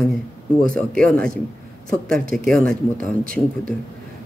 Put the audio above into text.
누워서 깨어나지 석 달째 깨어나지 못한 친구들.